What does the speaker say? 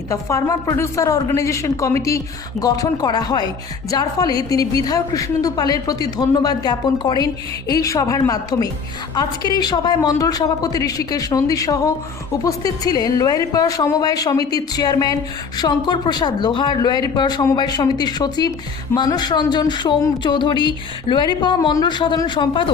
The farmer producer organisation committee গঠন করা হয়, যার ফলে তিনি বিধায়ক কৃষ্ণেন্দু পালের প্রতি ধন্যবাদ জ্ঞাপন করেন এই সভার মাধ্যমে। আজকের এই সভায় মণ্ডল সভাপতি ঋষিকেশ নন্দী সহ উপস্থিত ছিলেন লোয়ারিপাড়া সমবায় সমিতির চেয়ারম্যান শঙ্কর প্রসাদ লোহার, লোয়ারিপাড়া সমবায় সমিতির সচিব মানস রঞ্জন সোম চৌধুরী, লোয়ারিপাড়া মণ্ডল সাধারণ সম্পাদক।